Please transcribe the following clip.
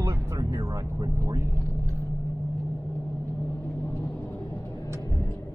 Look through here right quick for you.